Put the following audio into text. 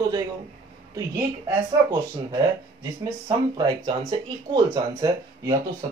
हो जाएगा वो। तो ये एक ऐसा क्वेश्चन है जिसमें सम प्रायिक चांस है, इक्वल चांस है, या तो।